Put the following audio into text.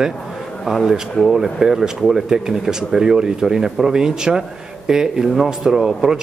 Alle scuole, per le scuole tecniche superiori di Torino e provincia, e il nostro progetto.